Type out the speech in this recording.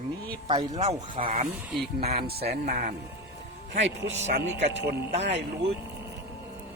นี้ไปเล่าขานอีกนานแสนนาน ให้พุทธศาสนิกชนได้รู้